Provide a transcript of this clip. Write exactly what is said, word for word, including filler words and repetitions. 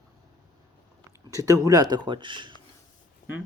Чи ти гуляти хочеш? М?